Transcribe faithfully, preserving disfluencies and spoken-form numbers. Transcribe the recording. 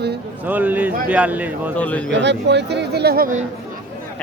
চল্লিশ বিয়াল্লিশ। চল্লিশ বিয়াল্লিশ। পঁয়ত্রিশ দিলে হবে।